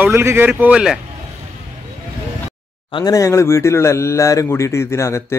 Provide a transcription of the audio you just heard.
ഉള്ളിലേക്ക് കയറി പോവല്ലേ. അങ്ങനെ ഞങ്ങൾ വീട്ടിലുള്ള എല്ലാവരും കൂടിയിട്ട് ഇതിനകത്തേക്ക്.